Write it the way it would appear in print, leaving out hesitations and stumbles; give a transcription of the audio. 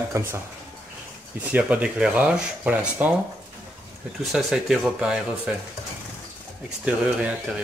Comme ça. Ici, il n'y a pas d'éclairage pour l'instant. Et tout ça, ça a été repeint et refait. Extérieur et intérieur.